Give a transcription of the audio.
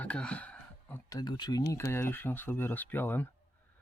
Taka od tego czujnika, ja już ją sobie rozpiąłem.